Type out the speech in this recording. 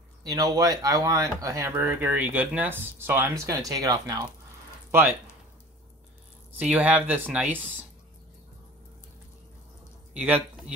You know what? I want a hamburgery goodness, so I'm just going to take it off now. But, so you have this nice, you